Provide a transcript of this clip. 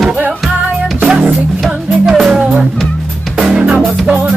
Well, I am just a country girl. I was born.